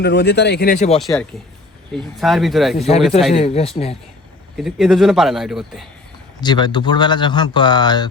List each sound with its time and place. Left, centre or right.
0.0 s speech: left
0.9 s a man's voice: centre
3.3 s speech: centre
4.5 s a man's voice: centre
6.4 s speech: centre